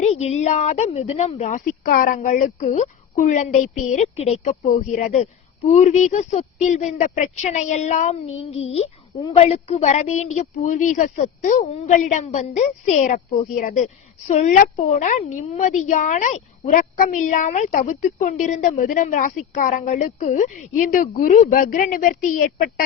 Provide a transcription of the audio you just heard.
இல்லாத மிதுனம் ராசிக்காரங்களுக்கு குழந்தை பேரு கிடைக்கப் போகிறது. பூர்வீக சொத்தில் இருந்த பிரச்சனையெல்லாம் நீங்கி உங்களுக்கு வரவேண்டிய பூர்வீக சொத்து உங்களிடம் வந்து சேரப்போகிறது. சொல்ல போனா நிம்மதியான உறக்கம் இல்லாமல் தவித்துக் கொண்டிருந்த மிதுனம் ராசிக்காரங்களுக்கு இந்த குரு வக்ர நிவர்த்தி ஏற்பட்ட.